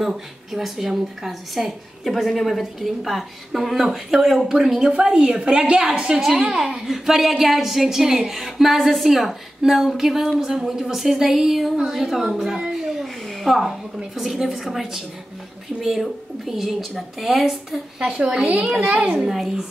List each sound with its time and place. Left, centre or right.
0.0 s a woman's voice: centre
6.9 s a woman's voice: centre
17.9 s a woman's voice: centre